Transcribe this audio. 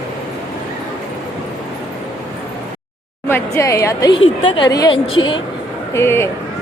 मज्जा आहे आता इथं घरी यांची हे.